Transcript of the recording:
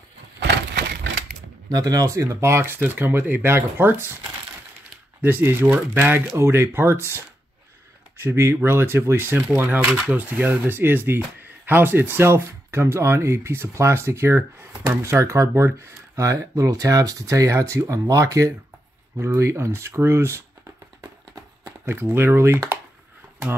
Nothing else in the box. Does come with a bag of parts. This is your bag o' parts. Should be relatively simple on how this goes together. This is the house itself. Comes on a piece of plastic here, or I'm sorry, cardboard. Little tabs to tell you how to unlock it. Literally unscrews. Like literally.